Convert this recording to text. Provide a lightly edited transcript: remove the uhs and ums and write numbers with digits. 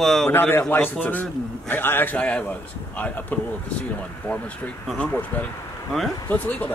But now they have licenses. I put a little casino on Boardman Street, sports betting. Oh yeah? So it's legal now.